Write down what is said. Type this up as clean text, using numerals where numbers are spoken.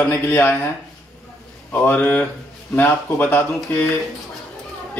करने के लिए आए हैं। और मैं आपको बता दूं कि।